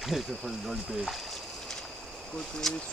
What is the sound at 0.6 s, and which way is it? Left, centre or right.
Speech, centre.